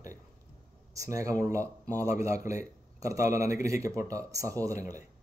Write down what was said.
സ്നേഹമുള്ള മാതാപിതാക്കളെ, കർത്താവിനാൽ അനുഗ്രഹിക്കപ്പെട്ട സഹോദരങ്ങളെ.